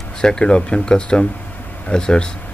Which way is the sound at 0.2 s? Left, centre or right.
Centre.